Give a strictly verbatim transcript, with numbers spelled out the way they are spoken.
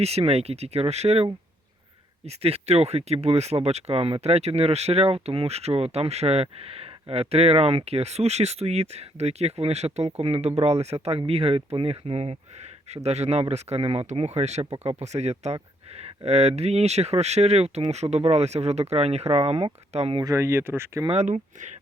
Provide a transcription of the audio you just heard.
Дві сімейки тільки розширив. Із тих трьох, які були слабачками. Третю не розширяв, тому що там ще е, три рамки суші стоїть, до яких вони ще толком не добралися. Так бігають по них, ну що навіть набризка нема, тому хай ще поки посидять так. Е, Дві інших розширив, тому що добралися вже до крайніх рамок, там вже є трошки меду.